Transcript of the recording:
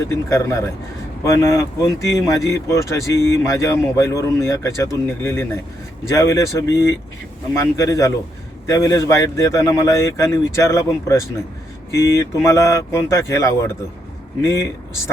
पद्धतीने करणार आहे. पण कोणती माझी पोस्ट अशी माझ्या मोबाईलवरून या कशातून निघलेली नाही. ज्या वेळेस मी मानकरी झालो, त्यावेळेस बाईट देताना मला एकाने विचारला पण प्रश्न की तुम्हाला कोणता खेळ आवडतो? मी.